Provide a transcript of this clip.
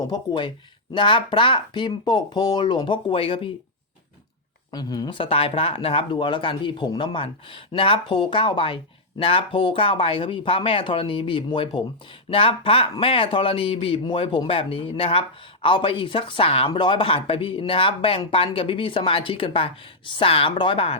วงพ่อกวยนะครับ พระพิมพ์ปกโพหลวงพ่อกวยครับพี่ สไตล์พระนะครับ ดูเอาแล้วกันพี่ผงน้ำมันนะครับ โพ9ใบนะครับโพ9ใบครับพี่พระแม่ธรณีบีบมวยผมนะครับ พระแม่ธรณีบีบมวยผมแบบนี้นะครับ เอาไปอีกสัก300 บาทไปพี่นะครับ แบ่งปันกับพี่ๆสมาชิกกันไป300 บาท